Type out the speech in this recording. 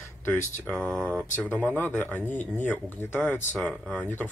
То есть псевдомонады, они не угнетаются.